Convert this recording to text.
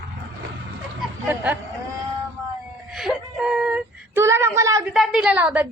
तुला नको लावते, तिला लावतात.